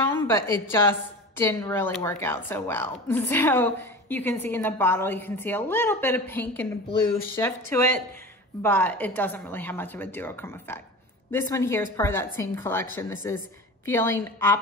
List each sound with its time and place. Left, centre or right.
0.1 s a woman's voice: centre